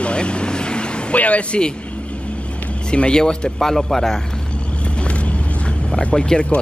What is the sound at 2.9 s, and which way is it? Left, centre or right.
Speech, left.